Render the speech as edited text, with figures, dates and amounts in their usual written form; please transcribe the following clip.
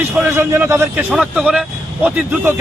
প্রশাসন যেন তাদেরকে শনাক্ত করে অতি দ্রুত।